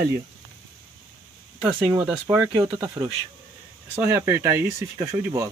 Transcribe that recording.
Ali, ó. Tá sem uma das porcas e a outra tá frouxa. É só reapertar isso e fica show de bola.